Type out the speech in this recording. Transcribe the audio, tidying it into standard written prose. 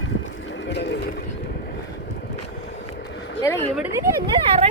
ഇവിടെ എങ്ങനെ?